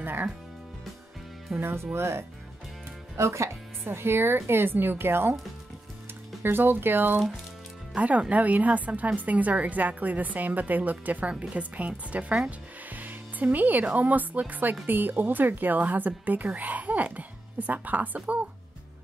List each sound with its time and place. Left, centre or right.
0.0 s speech: right
1.6 s speech: right
6.4 s speech: right
7.9 s a woman's voice: right
12.4 s music: right
14.5 s a woman's voice: right